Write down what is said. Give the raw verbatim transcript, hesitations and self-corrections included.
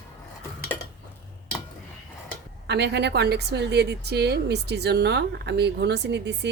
আমি এখানে condense milk দিয়ে দিচ্ছি মিষ্টির জন্য। আমি ঘন চিনি দিছি।